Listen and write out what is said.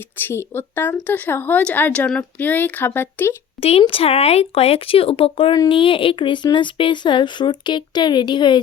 দিচ্ছি। অত্যন্ত সহজ আর জনপ্রিয় এই খাবারটি। ডিম ছাড়াই কয়েকটি উপকরণ নিয়ে এই Christmas special fruit কেকটা রেডি হয়ে।